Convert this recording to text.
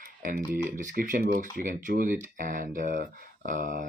in the description box. You can choose it and